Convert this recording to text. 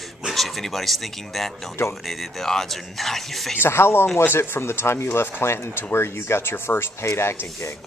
Which, if anybody's thinking that, don't do it. The odds are not in your favor. So how long was it from the time you left Clanton to where you got your first paid acting gig?